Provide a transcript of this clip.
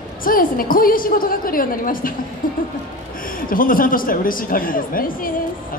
そうですね、こういう仕事が来るようになりました。じゃあ本田さんとしては嬉しい限りですね。嬉しいです。